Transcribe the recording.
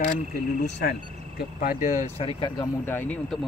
Kelulusan kepada syarikat Gamuda ini untuk